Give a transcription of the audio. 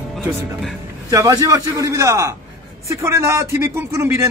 좋습니다. 자, 마지막 질문입니다. 스컬앤하 팀이 꿈꾸는 미래는.